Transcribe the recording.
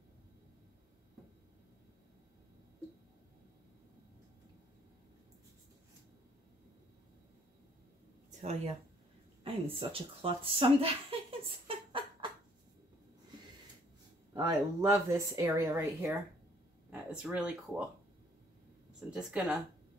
Tell you, I am such a klutz sometimes. I love this area right here. That is really cool. So I'm just gonna